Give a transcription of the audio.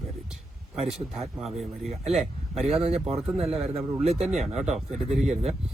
Spirit. പരിശുദ്ധാത്മാവേ വരിക, അല്ലേ? വരിക എന്ന് പറഞ്ഞാൽ പുറത്തുനിന്നല്ല വരുന്നത്, നമ്മുടെ ഉള്ളിൽ തന്നെയാണ് കേട്ടോ, തെറ്റിദ്ധരിക്കരുത്.